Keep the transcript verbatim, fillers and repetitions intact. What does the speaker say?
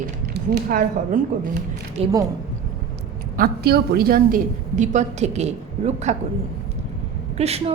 ভূভার হরণ করুন এবং আত্মীয় পরিজনদের বিপদ থেকে রক্ষা করুন। কৃষ্ণ।